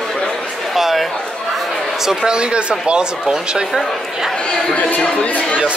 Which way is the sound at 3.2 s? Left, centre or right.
Centre.